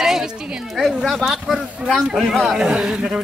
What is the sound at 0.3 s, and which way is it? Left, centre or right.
Speech, centre.